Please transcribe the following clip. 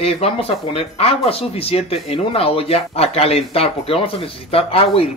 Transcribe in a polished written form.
Vamos a poner agua suficiente en una olla a calentar, porque vamos a necesitar agua.